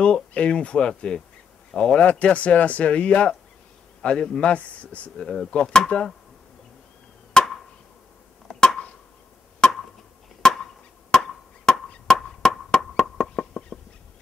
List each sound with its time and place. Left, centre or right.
0.0 s speech: left
2.0 s a man's voice: left
5.2 s speech: centre
7.3 s chop: centre
8.5 s a sound: centre
10.4 s chop: centre
12.1 s a sound: centre